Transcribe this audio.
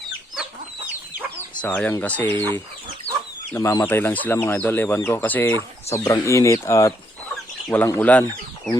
Sayang kasi namamatay lang sila, mga idol. Ewan ko kasi sobrang init at walang ulan. Kung